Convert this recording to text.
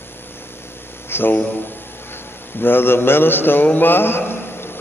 So, Brother Minister Omar,